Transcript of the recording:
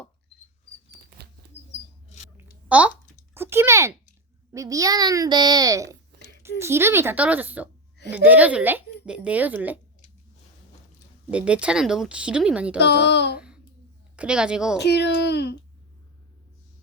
어? 쿠키맨! 미안한데 기름이 다 떨어졌어. 내려줄래? 내려줄래? 내 차는 너무 기름이 많이 떨어져. 나 그래가지고 기름.